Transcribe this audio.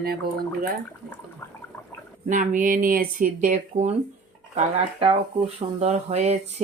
নেব বন্ধুরা। নামিয়ে নিয়েছি, দেখুন কালারটাও খুব সুন্দর হয়েছে।